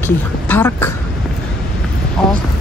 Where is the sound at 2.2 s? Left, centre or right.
Centre.